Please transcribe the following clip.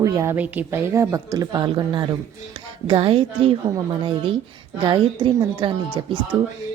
50కి పైగా భక్తులు పాల్గొన్నారు. గాయత్రి హోమం అనేది గాయత్రి మంత్రాన్ని జపిస్తూ.